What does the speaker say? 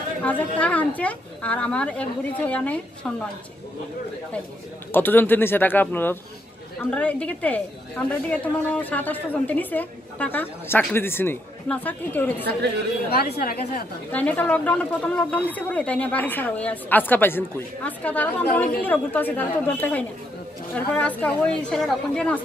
হাজার টাকা আনছে আর আমার এক বুড়ি আনে স্বর্ণ আনছে। তাই। কতজন নিছে টাকা আপনারা? আমরা এদিকে তো মনে হয় 7-8 জন নিছে টাকা। চাকরি দিছিনি? না, চাকরি কেউ দিছে। বাড়ি ছাড়া গেছে তো। তাই না তো লকডাউনে প্রথম লকডাউন দিছে বলে তাই না বাড়ি ছাড়া হয়ে আছে। আজকা পাইছেন কই? আজকে তারা তো আমরা অনেকদিন ধরে ঘুরতে আছি, তারা তো ধরতে পাই না। তারপরে আজকে ওই ছেলেটা কোন যেন।